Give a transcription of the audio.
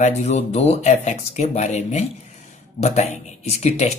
1202 FX के बारे में बताएंगे। इसकी टेस्ट।